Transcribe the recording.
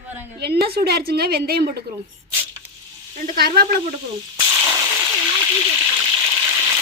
எண்ணெய் சூடாயிருச்சுங்க, வெந்தயம் போட்டுக்கிறோம். 2 கருவேப்பிலை போட்டுக்கிறோம். எல்லாத்தையும் சேர்த்துக்கிறோம்.